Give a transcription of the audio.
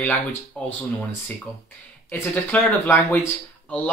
Language, also known as SQL. It's a declarative language. A